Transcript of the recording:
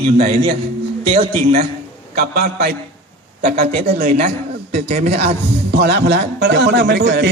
อยู่ไหนเนี่ย เจ๊เอาจริงนะ กลับบ้านไปจัดการเจ๊ได้เลยนะ เจ๊ไม่ใช่อ่ะพอแล้วพอแล้วเดี๋ยวคนอื่นไม่ได้เกิด